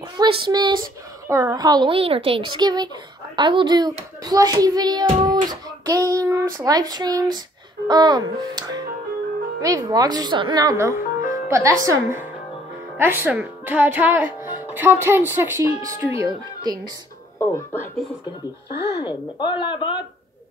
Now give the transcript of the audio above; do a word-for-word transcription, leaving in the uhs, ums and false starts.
Christmas or Halloween or Thanksgiving. I will do plushie videos, games, live streams, um, maybe vlogs or something. I don't know. But that's some, that's some top, top, top ten sexy studio things. Oh, but this is gonna be fun. Hola, Bud.